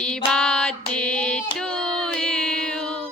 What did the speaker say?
Birthday to you.